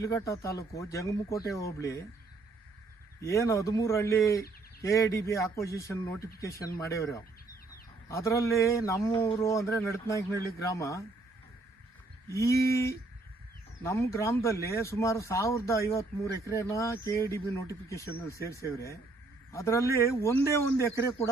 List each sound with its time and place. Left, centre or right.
0.0 s speech: centre
3.2 s speech: centre
12.3 s speech: centre
19.5 s speech: centre